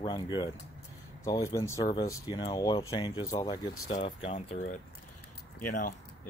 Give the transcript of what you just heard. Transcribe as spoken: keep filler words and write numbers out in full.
Run good. It's always been serviced, you know, oil changes, all that good stuff, gone through it. You know,